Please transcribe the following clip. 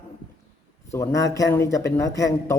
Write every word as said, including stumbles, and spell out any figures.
ส่วนหน้าแข้งนี่จะเป็นหน้าแข้งโต